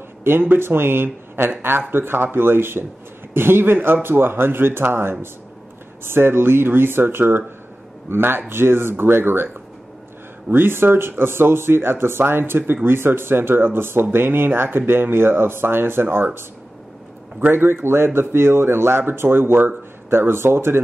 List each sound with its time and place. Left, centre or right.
0.2 s speech: right
10.5 s speech: right
17.4 s speech: right